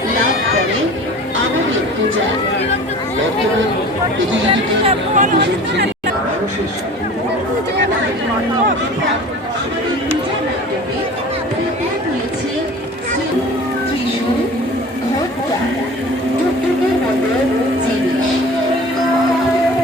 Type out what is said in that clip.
লাভ করে আমাদের পূজা। বর্তমান প্রতিযোগিতার প্রযুক্তি মানুষের সাথে। আমাদের পূজা মণ্ডপে ফুটিয়ে তুলেছে ত্রিশূল, ঘণ্টা, টুকটুকির মতো জিনিস।